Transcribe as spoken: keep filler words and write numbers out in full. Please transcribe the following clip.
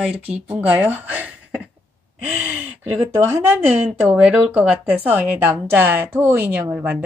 이렇게 이쁜가요? 그리고 또 하나는 또 외로울 것 같아서 예, 남자 토 인형을 만들.